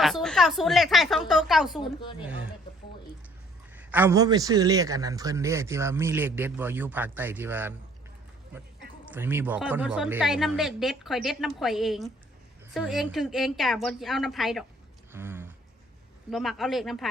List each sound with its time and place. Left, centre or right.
0.0 s a woman's voice: centre
1.8 s a woman's voice: centre
3.8 s a man's voice: centre
9.0 s a woman's voice: centre
15.1 s a sound: centre
16.3 s a woman's voice: centre